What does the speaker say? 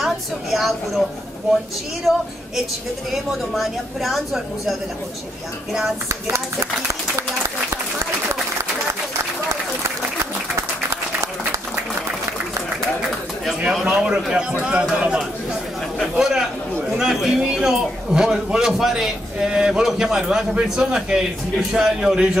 Vi auguro buon giro e ci vedremo domani a pranzo al Museo della Conceria. Grazie, grazie a Filippo, grazie a Gianmarco, grazie a Sponsor soprattutto. E a Mauro che ha portato la mano. Ora un attimino volevo chiamare un'altra persona che è il fiduciario regionale.